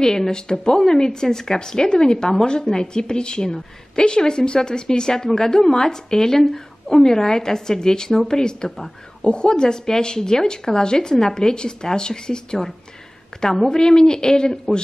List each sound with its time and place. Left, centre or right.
0.0 s speech: centre
8.6 s speech: centre
9.2 s speech: left